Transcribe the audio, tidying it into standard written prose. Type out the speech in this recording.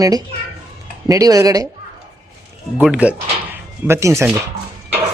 ನಡಿ ನಡಿ ಒಳಗಡೆ. Good girl. ಬರ್ತೀನಿ ಸಂಜೆ.